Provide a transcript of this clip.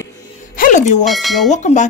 Hello viewers, you're welcome back.